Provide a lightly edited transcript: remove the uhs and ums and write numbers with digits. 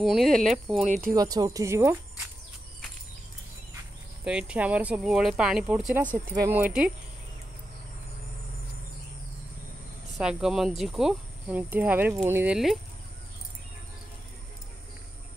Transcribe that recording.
ବୁଣିଦେଲେ ପୁଣି ଏଠି ଗଛ ଉଠିଯିବ। ତ ଏଠି ଆମର ସବୁବେଳେ ପାଣି ପଡ଼ୁଛି ନା, ସେଥିପାଇଁ ମୁଁ ଏଠି ଶାଗ ମଞ୍ଜିକୁ ଏମିତି ଭାବରେ ବୁଣିଦେଲି।